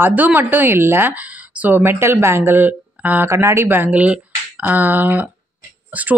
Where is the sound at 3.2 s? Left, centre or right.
Right.